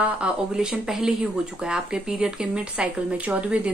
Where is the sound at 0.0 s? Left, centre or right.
Centre.